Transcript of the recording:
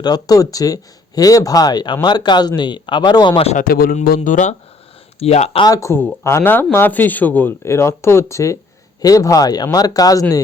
এর অর্থ হচ্ছে হে ভাই, আমার কাজ নেই। আবারও আমার সাথে বলুন বন্ধুরা, ইয়া আখু আনা মাফি সুগুল। এর অর্থ হচ্ছে হে ভাই, আমার কাজ নেই।